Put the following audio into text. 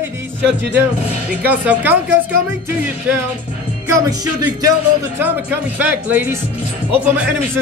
Ladies, shut you down because of Konka's coming to your town. Coming shooting down all the time and coming back, ladies. All for my enemies.